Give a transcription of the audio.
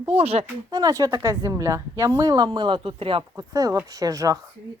Боже, ну наче така земля. Я мила, мила ту тряпку. Це взагалі жах. Світ.